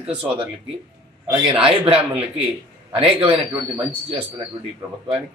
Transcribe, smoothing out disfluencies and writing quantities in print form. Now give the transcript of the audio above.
సోదరులకి అలాగే నాయ బ్రాహ్మణులకి అనేకమైనటువంటి మంచి చేస్తున్నటువంటి ఈ ప్రభుత్వానికి.